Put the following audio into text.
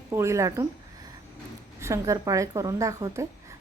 पोळी लाटून शंकरपाळे करून दाखवते.